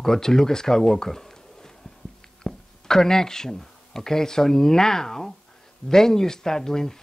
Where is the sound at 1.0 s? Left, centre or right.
Centre.